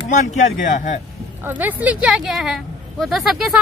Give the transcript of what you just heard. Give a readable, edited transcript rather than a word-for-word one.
अपमान किया गया है। ऑब्वियसली किया गया है, वो तो सबके।